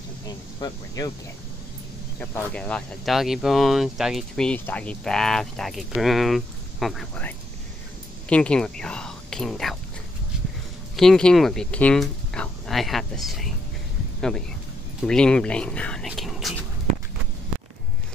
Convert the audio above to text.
What will you get? You'll probably get lots of doggy bones, doggy treats, doggy baths, doggy groom. Oh my word. King King would be all kinged out. King King would be king out, I have to say. He'll be bling bling now in the King King.